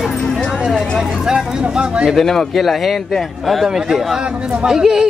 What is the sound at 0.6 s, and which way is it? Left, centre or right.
Speech, centre.